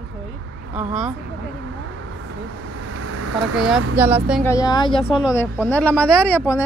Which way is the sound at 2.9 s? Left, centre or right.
Right.